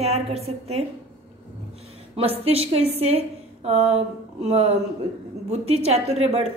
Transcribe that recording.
तैयार कर सकते हैं। मस्तिष्क इससे बुद्धि चातुर्य बढ़ता।